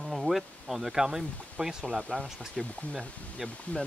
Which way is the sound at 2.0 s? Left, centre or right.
Left.